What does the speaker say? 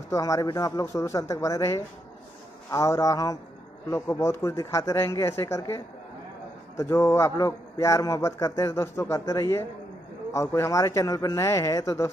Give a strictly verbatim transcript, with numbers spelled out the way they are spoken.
दोस्तों हमारे वीडियो में आप लोग शुरू से अंत तक बने रहिए और हम लोग को बहुत कुछ दिखाते रहेंगे ऐसे करके। तो जो आप लोग प्यार मोहब्बत करते हैं दोस्तों करते रहिए। और कोई हमारे चैनल पर नए हैं तो दोस्तों।